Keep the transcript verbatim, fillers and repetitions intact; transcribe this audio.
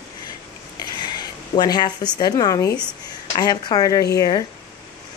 One half of Stud Mommies. I have Carter here.